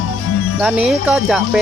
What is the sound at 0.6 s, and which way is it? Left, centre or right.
Speech, centre.